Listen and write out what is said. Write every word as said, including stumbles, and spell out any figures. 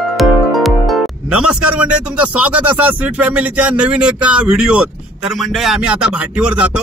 नमस्कार मंडळी, तुमचं स्वागत असा स्वीट फॅमिलीच्या नवीन एका व्हिडिओत. तर मंडळी, आम्ही आता भाटीवर जातो.